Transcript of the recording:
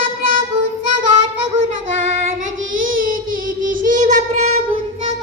प्रभूंचा गात गुणगान जी जी जी, शिव प्रभूंचा.